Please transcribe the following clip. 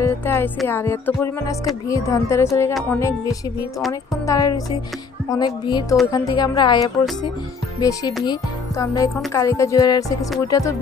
আইছি। আর এত পরিমাণ আজকে ভিড়, ধনতেরাসের অনেক বেশি ভিড়, তো অনেকক্ষণ দাঁড়ায় রয়েছি, অনেক ভিড়। তো ওইখান থেকে আমরা আয়া পড়ছি, বেশি ভিড়। তো আমরা এখন কালিকা জুয়েলার্সে কিছু, ওইটা তো।